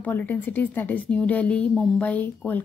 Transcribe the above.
Metropolitan cities, that is New Delhi, Mumbai, Kolkata.